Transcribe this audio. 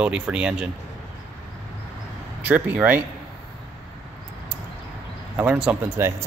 For the engine. Trippy, right? I learned something today. It's